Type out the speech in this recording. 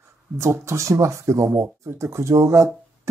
ゾッとしますけども、そういった苦情があっ